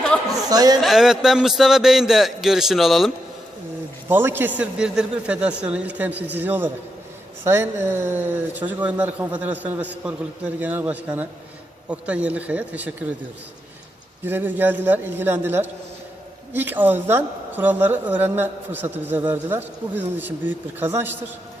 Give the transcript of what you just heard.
Sayın Evet, ben Mustafa Bey'in de görüşünü alalım. Balıkesir Birdir Bir Federasyonu İl Temsilciliği olarak Sayın Çocuk Oyunları Konfederasyonu ve Spor Kulüpleri Genel Başkanı Oktay Yerlikaya'ya teşekkür ediyoruz. Birebir geldiler, ilgilendiler. İlk ağızdan kuralları öğrenme fırsatı bize verdiler. Bu bizim için büyük bir kazançtır.